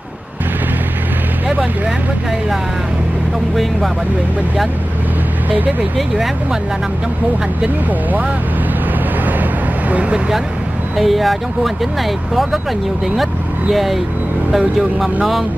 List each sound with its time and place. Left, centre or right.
9.4 s vehicle: right
11.0 s speech: centre
13.1 s speech: centre